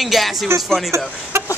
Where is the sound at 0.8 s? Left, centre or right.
Right.